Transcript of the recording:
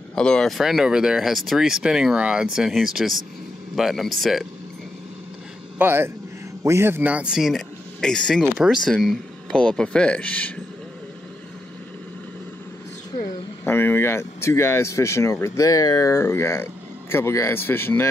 Although our friend over there has 3 spinning rods and he's just letting them sit. But we have not seen a single person pull up a fish. It's true. I mean, we got 2 guys fishing over there. We got a couple guys fishing there.